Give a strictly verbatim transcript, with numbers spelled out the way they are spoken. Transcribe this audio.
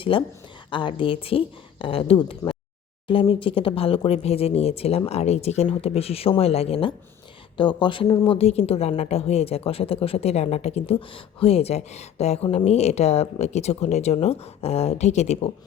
ছিলাম আর দিয়েছি দুধ। আসলে আমি চিকেনটা ভালো করে ভেজে নিয়েছিলাম, আর এই চিকেন হতে বেশি সময় লাগে না, তো কষানোর মধ্যেই কিন্তু রান্নাটা হয়ে যায়, কষাতে কষাতেই রান্নাটা কিন্তু হয়ে যায়। তো এখন আমি এটা কিছুক্ষণের জন্য ঢেকে দিব।